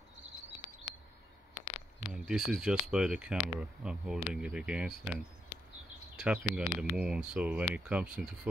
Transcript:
And this is just by the camera I'm holding it against and tapping on the moon, so when it comes into